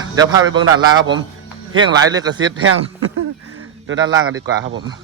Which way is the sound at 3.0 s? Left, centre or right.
Right.